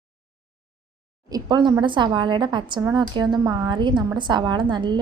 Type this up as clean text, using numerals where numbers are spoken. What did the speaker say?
ഇപ്പോൾ നമ്മുടെ സവാളയുടെ പച്ചമണമൊക്കെ ഒന്ന് മാറി നമ്മുടെ സവാള നല്ല.